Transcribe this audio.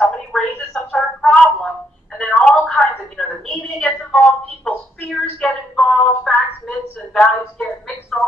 Somebody raises some sort of problem, and then all kinds of, the media gets involved, people's fears get involved, facts, myths, and values get mixed all